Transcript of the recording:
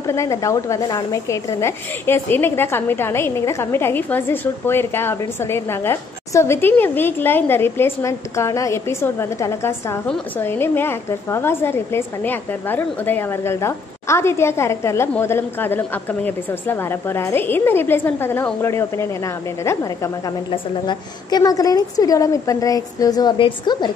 அப்புறம் தான் இந்த டவுட் வந்து நானுமே கேட்டிருந்தேன். எஸ், இன்னைக்கு தான் கமிட் ஆனேன், இன்னைக்கு தான் கமிட் ஆகி first day shoot போயிருக்கேன் அப்படின்னு சொல்லியிருந்தாங்க. ஸோ வித்தின் எ வீக்கில் இந்த ரீப்ளேஸ்மெண்ட்டுக்கான எபிசோட் வந்து டெலிகாஸ்ட் ஆகும். ஸோ இனிமேல் ஆக்டர் ஃபவாஸை ரீப்ளேஸ் பண்ணி ஆக்டர் வருண் உதய் அவர்கள் தான் ஆதித்யா கேரக்டரில் மோதலும் காதலும் அப்கமிங் எபிசோட்ஸில் வரப்போறாரு. இந்த ரீப்ளேஸ்மெண்ட் பார்த்தீங்கன்னா உங்களுடைய ஒப்பீனியன் என்ன அப்படின்றத மறக்காம கமெண்ட்ல சொல்லுங்க. ஓகே மக்களே, நெக்ஸ்ட் வீடியோவில் மீட் பண்ணுற எக்ஸ்க்ளூசிவ் அப்டேட்ஸ்க்கு.